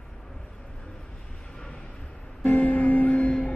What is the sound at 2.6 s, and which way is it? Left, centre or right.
Music, left.